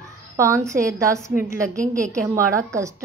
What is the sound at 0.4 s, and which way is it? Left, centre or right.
A woman's voice, centre.